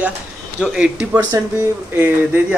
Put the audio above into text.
जो 80% भी दे दिया।